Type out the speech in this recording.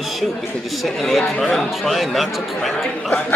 Shoot, because you're sitting there trying not to crack up.